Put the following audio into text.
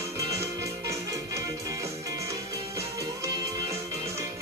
(no speech)